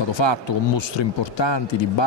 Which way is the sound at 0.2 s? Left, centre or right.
Left.